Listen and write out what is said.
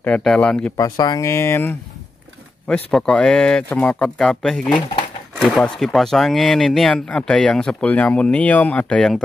Tetelan kipas angin. Wis pokoknya cemokot kabeh iki. Kipas-kipas angin ini ada yang sepulnya aluminium, ada yang